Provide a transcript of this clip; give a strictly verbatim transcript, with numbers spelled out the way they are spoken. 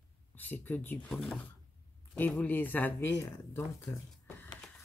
C'est que du bonheur. Et vous les avez donc.